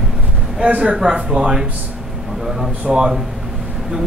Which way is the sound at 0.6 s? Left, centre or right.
Right.